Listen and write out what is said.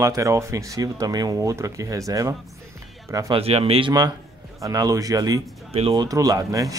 Lateral ofensivo também, um outro aqui reserva, para fazer a mesma analogia ali pelo outro lado, né?